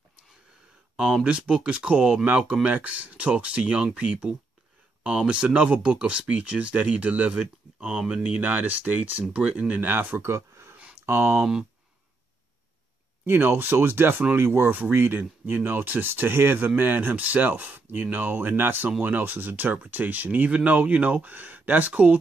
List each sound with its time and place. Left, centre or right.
1.2 s speech: centre; by 10.3 s right
10.3 s a sound: right
11.1 s speech: right
13.2 s speech: right